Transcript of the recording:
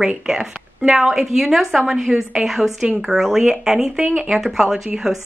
Great gift. Now, if you know someone who's a hosting girly, anything Anthropologie.